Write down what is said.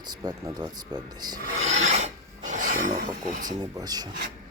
25 на 25 десь. Щось я на упаковці не бачу.